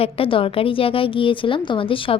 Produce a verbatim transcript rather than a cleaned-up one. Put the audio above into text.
একটা দরকারি জায়গায় গিয়েছিলাম, তোমাদের সব।